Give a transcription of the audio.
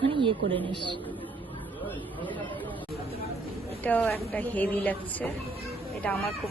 ইয়ে করে নিস। এটাও একটা হেভি লাগছে, এটা আমার খুব।